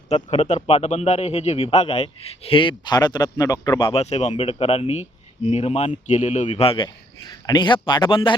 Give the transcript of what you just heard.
खरं तर पाटबंधारे हे जे विभाग आहे हे भारतरत्न डॉक्टर बाबासाहेब आंबेडकरांनी निर्माण केलेलं विभाग आहे आणि ह्या पाटबंधारे.